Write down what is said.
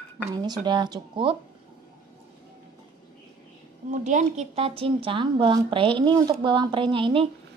Nah, ini sudah cukup. Kemudian kita cincang bawang pre. Ini untuk bawang prenya ini